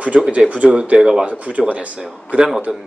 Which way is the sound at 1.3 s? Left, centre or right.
Right.